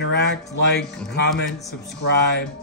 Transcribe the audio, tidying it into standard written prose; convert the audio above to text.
Interact, like, comment, subscribe.